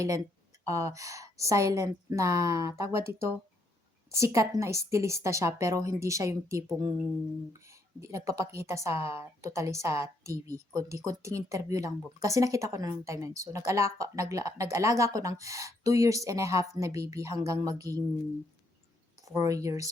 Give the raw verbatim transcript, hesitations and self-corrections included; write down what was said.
Uh, silent na, tawag dito, sikat na estilista siya pero hindi siya yung tipong hindi nagpapakita sa totally sa T V, kundi konting interview lang po. Kasi nakita ko na nung time na yun. So nag-alaga, nagla, nag-alaga ako ng two years and a half na baby hanggang maging four years.